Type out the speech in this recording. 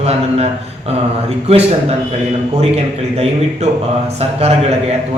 ನನ್ನ ರಿಕ್ವೆಸ್ಟ್ ಅಂತ ಅನ್ಕೊಳ್ಳಿ, ನನ್ನ ಕೋರಿಕೆ ಅನ್ಕೊಳ್ಳಿ, ದಯವಿಟ್ಟು ಸರ್ಕಾರಗಳಿಗೆ ಅಥವಾ.